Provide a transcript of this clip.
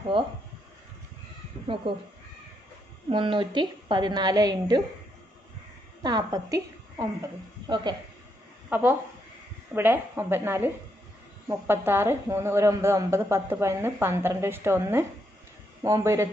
അപ്പോൾ നോക്കൂ, 314 into 49. Okay, അപ്പോൾ ഇവിടെ 9 4 36 3 1 9 9 10 11 12 ഇഷ്ടം 1 9.